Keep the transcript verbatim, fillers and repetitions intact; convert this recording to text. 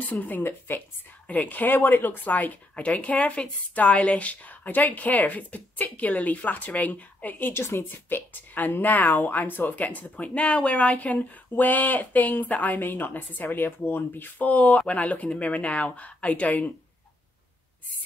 Something that fits. I don't care what it looks like. I don't care if it's stylish. I don't care if it's particularly flattering. It just needs to fit. And now I'm sort of getting to the point now where I can wear things that I may not necessarily have worn before. When I look in the mirror now, I don't